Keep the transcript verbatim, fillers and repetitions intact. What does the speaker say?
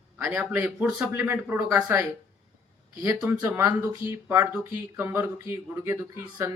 आणि आपलं हे food supplement product असं आहे की हे तुमचं मानदुखी, पाठदुखी, कंबरदुखी, गुडघेदुखी, संधी.